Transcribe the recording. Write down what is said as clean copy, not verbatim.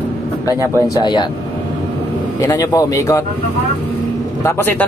Ganyan po yan siya, ayan. Tingnan nyo po, umiikot. Tapos ito